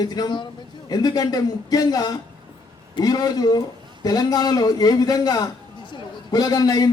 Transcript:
వచ్చినాం. ఎందుకంటే ముఖ్యంగా ఈరోజు తెలంగాణలో ఏ విధంగా కులగణన అయింది.